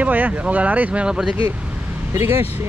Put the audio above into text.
Pak ya, semoga laris, banyak rezeki. Jadi guys,